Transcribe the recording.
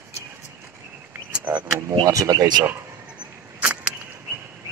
Namumunga sila guys, oh.